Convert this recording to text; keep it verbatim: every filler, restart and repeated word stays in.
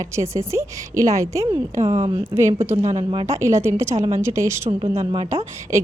చేసేసి ఇలా అయితే వేంపుతున్నాను అనమాట. ఇలా తింటే చాలా మంచి టేస్ట్ ఉంటుందన్నమాట.